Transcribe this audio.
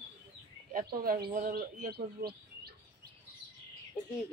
এত গাছ বড় ইয়ে করবো।